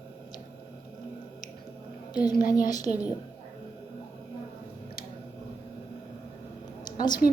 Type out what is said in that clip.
Gözümden yaş geliyor. Azıcık.